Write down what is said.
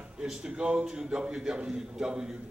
Is to go to www.